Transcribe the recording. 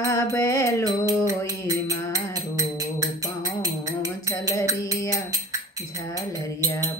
बेलोई मारो पाँव झलरिया झालरिया।